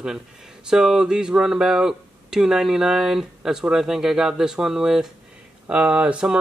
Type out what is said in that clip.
So these run about $2.99. That's what I think I got this one with. Somewhere.